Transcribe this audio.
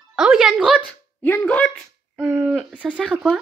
Oh, il y a une grotte! Il y a une grotte! Ça sert à quoi?